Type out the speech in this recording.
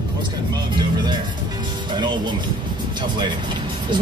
Once got mugged over there by an old woman. Tough lady.